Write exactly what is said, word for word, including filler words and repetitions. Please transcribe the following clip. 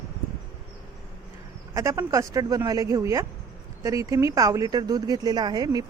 आता आपण कस्टर्ड बनवायला घेऊया. तर इथे मी पाव लिटर दूध घेतलेलं आहे. मी.